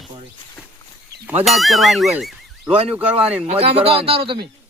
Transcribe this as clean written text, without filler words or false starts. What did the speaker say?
મજા જ કરવાની હોય, લોન્યું કરવાની ને મોજ કરવાની. ઉતારો તમે.